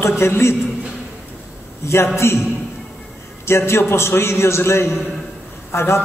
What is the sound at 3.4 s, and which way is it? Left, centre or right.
A man's voice, left.